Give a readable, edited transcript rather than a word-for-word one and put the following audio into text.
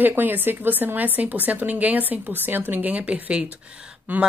Reconhecer que você não é 100%, ninguém é 100%, ninguém é perfeito.